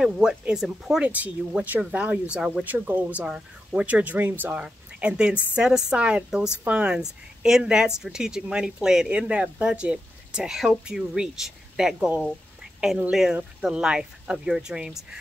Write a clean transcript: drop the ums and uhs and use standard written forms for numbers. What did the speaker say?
What is important to you, what your values are, what your goals are, what your dreams are, and then set aside those funds in that strategic money plan, in that budget, to help you reach that goal and live the life of your dreams.